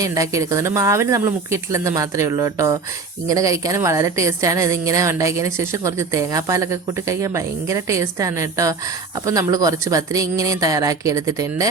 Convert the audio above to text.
ഉണ്ടാക്കിയെടുക്കുന്നുണ്ട്. മാവിൽ നമ്മൾ മുക്കിയിട്ടില്ലെന്ന് മാത്രമേ ഉള്ളൂ കേട്ടോ. ഇങ്ങനെ കഴിക്കാനും വളരെ ടേസ്റ്റാണ്. ഇതിങ്ങനെ ഉണ്ടാക്കിയതിന് ശേഷം കുറച്ച് തേങ്ങാപ്പാലൊക്കെ കൂട്ടി കഴിക്കാൻ ഭയങ്കര ടേസ്റ്റാണ് കേട്ടോ. അപ്പോൾ നമ്മൾ കുറച്ച് പത്തിരി ഇങ്ങനെയും തയ്യാറാക്കി എടുത്തിട്ടുണ്ട്.